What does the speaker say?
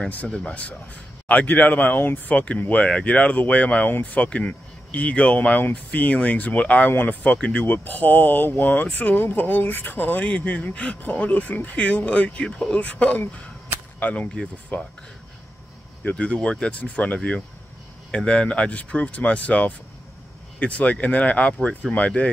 Transcended myself. I get out of my own fucking way. I get out of the way of my own fucking ego, my own feelings, and what I want to fucking do, what Paul wants. Oh, Paul's tired. Paul doesn't feel like it. Paul's hungry. I don't give a fuck. You'll do the work that's in front of you. And then I just prove to myself, it's like, and then I operate through my day.